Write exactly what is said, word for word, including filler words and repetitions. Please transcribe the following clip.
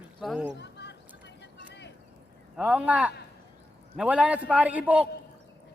Oo. Oo nga. Nawala na si paring Ibok.